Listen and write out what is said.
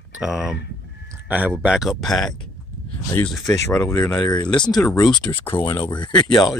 I have a backup pack. I usually fish right over there in that area. Listen to the roosters crowing over here, y'all.